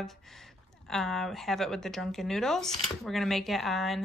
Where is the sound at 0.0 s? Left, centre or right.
Centre.